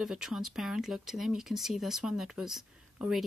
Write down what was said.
Of a transparent look to them. You can see this one that was already.